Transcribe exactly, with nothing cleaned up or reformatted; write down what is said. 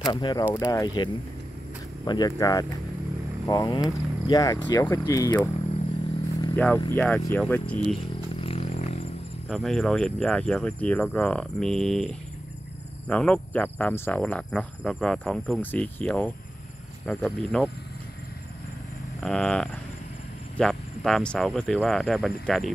ทำให้เราได้เห็น บรรยากาศ ของหญ้าเขียวขจีอยู่ หญ้าหญ้าเขียวขจี ทำให้เราเห็นหญ้าเขียวขจีแล้วก็มี น้องนกจับตามเสาหลักเนาะแล้วก็ท้องทุ่งสีเขียว แล้วก็มีนก จับตามเสาก็ถือว่าได้บรรยากาศอีก